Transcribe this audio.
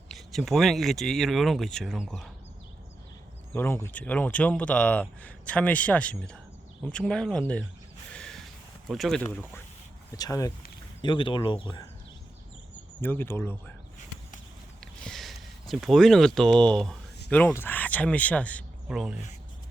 지금 보이는 이게 이런 거 있죠. 이런 거. 요런 거 있죠. 이런 거 전부 다 참외 씨앗입니다. 엄청 많이 올라왔네요. 이쪽에도 그렇고 참외 여기도 올라오고요. 여기도 올라오고요. 지금 보이는 것도 이런 것도 다 참외 씨앗 올라오네요.